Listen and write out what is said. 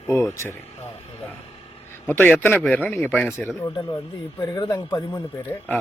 ஓ சரி. மொத்தம் எத்தனை பேர்னா நீங்கள் பயணம் செய்கிறது? டோட்டல் வந்து இப்போ இருக்கிறது அங்கே 13 பேர்.